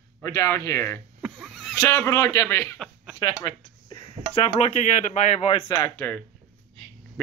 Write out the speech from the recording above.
Or down here. Shut up and look at me. Damn it. Stop looking at my voice actor.